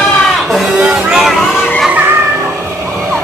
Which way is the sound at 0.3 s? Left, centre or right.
Centre.